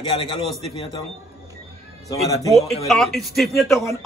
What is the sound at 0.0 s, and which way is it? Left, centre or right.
Speech, centre.